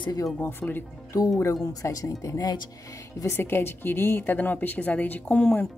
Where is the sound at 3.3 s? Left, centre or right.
Left.